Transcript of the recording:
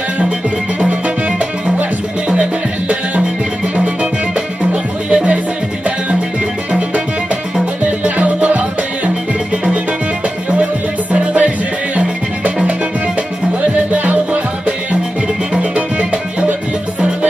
وعجبني ذاك العلام واخويا دايس الكلام، ولا لا عوض عربي يا ولدي بالسر يجري، ولا لا عوض عربي يا ولدي بالسر.